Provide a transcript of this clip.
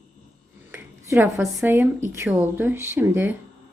Zürafa sayım 2 oldu. Şimdi